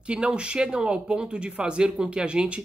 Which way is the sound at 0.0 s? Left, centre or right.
Right.